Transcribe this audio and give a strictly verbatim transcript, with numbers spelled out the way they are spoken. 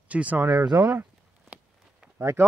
Tucson, Arizona. Like